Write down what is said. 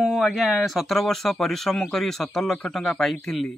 ମୁଁ ଆଜ୍ଞା 17 ବର୍ଷ ପରିଶ୍ରମ କରି 17 ଲକ୍ଷ ଟଙ୍କା ପାଇଥିଲି।